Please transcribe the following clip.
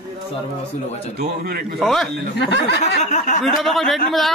सर्व वसूल होगा, चलो। 2 मिनट में वीडियो में कोई रेट नहीं।